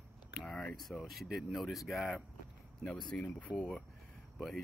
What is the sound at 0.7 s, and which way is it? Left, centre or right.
Speech, centre.